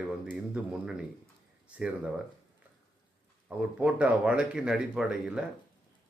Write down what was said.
வந்து இந்து முன்னணி சேர்ந்தவர். அவர் போட்ட வழக்கின் அடிப்படையில்.